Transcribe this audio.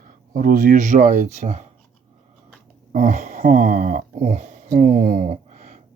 Роз'їжджається. Ага, ого.